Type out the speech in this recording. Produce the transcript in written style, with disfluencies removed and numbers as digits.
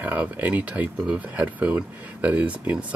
Have any type of headphone that is inside.